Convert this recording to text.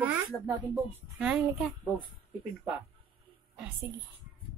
Love natin, Bogs. Ha, hindi ka. Bogs, tipid pa. Ah, sige.